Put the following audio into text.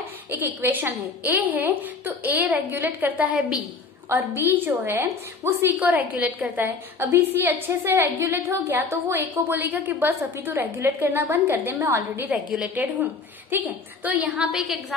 एक इक्वेशन है, ए है तो ए रेगुलेट करता है बी और बी जो है वो सी को रेगुलेट करता है। अभी सी अच्छे से रेगुलेट हो गया तो वो ए को बोलेगा कि बस अभी तू रेगुलेट करना बंद कर दे, मैं ऑलरेडी रेगुलेटेड हूँ। ठीक है, तो यहाँ पे एक एग्जाम्पल।